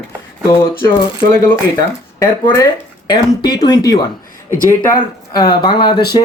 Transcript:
তো চলে গেল এটা। এরপরে MT21, যেটার বাংলাদেশে।